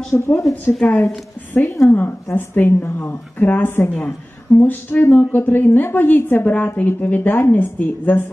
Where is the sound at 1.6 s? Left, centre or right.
Left.